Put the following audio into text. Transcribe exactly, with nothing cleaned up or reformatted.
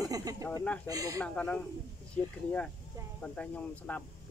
ច្រើនណាស់ច្រើនមុខណាស់កាលហ្នឹងជាតិគ្នាប៉ុន្តែខ្ញុំស្ដាប់។